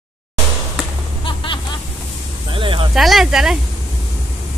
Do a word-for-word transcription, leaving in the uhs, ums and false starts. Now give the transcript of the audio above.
再来一下。再来，再来。